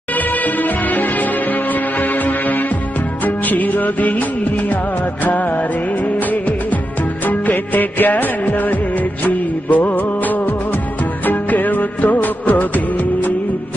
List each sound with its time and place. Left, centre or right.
0.1 s music: left
3.3 s music of bollywood: left
5.2 s music: left
6.1 s music of bollywood: left
11.2 s music: left